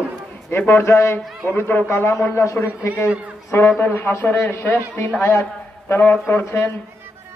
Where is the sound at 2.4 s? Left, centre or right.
Left.